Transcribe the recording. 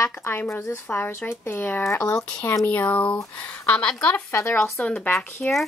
Black IMROSES flowers right there, a little cameo. I've got a feather also in the back here.